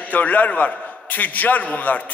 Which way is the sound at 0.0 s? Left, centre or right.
Left.